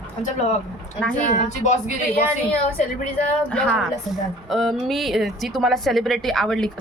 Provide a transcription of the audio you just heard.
आमचा ब्लॉग. नाही. आमची बॉसगिरी. आणि सेलिब्रिटीचा. मी जी तुम्हाला सेलिब्रिटी आवडली.